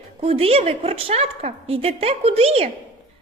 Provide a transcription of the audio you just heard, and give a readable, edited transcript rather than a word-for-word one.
Куди ви, курчатка? Йдете куди?